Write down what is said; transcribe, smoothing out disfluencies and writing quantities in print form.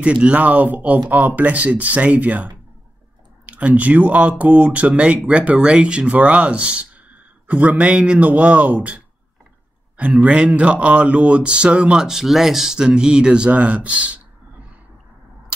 Love of our blessed Saviour. And you are called to make reparation for us who remain in the world and render our Lord so much less than he deserves.